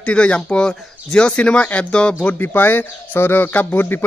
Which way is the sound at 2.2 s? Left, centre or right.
Left.